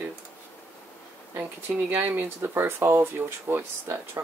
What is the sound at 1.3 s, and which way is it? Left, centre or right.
Speech, right.